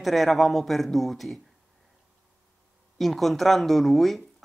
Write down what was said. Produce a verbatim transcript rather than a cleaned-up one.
Eravamo perduti. Incontrando Lui,